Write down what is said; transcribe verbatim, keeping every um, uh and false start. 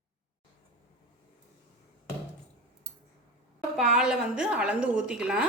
பாலை வந்து அளந்து ஊற்றிக்கலாம்.